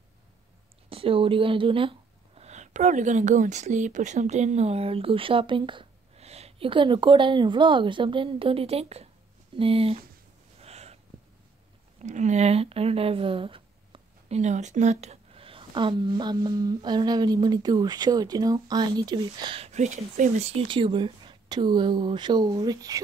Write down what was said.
So what are you gonna do now? Probably gonna go and sleep or something, or go shopping. You can record that in a vlog or something, don't you think? Nah. Nah, I don't have a, you know, it's not, I don't have any money to show it, you know? I need to be rich and famous YouTuber to show rich.